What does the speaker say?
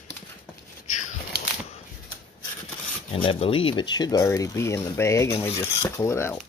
And I believe it should already be in the bag, and we just pull it out.